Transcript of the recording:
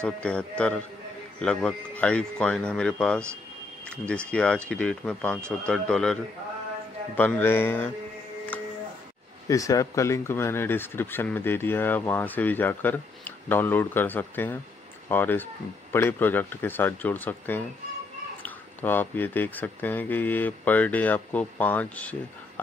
73 लगभग आइव कॉइन है मेरे पास, जिसकी आज की डेट में $510 बन रहे हैं। इस ऐप का लिंक मैंने डिस्क्रिप्शन में दे दिया है, आप वहां से भी जाकर डाउनलोड कर सकते हैं और इस बड़े प्रोजेक्ट के साथ जुड़ सकते हैं। तो आप ये देख सकते हैं कि ये पर डे आपको 5।